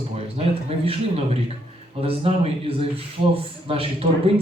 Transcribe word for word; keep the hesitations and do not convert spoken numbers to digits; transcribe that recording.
Собою. Знаєте, ми війшли в Новий рік, але з нами і зайшло в нашій торбинці.